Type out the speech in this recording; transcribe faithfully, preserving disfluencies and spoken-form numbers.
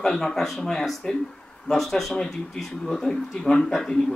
সকাল নটার সময় আসতেন, দশটার সময় ডিউটি শুরু হতো, একটি ঘন্টা তিনি।